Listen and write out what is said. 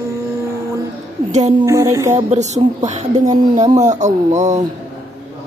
Dan mereka bersumpah dengan nama Allah.